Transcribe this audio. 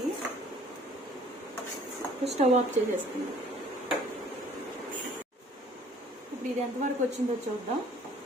Stove off చేసేసుకుందాం. ఇప్పుడు ఇది ఎంతవరకు వచ్చిందో చూద్దాం.